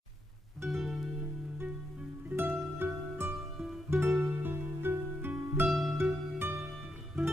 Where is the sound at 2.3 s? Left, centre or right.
Right.